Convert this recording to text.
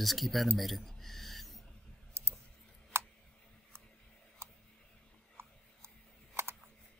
Just keep animating.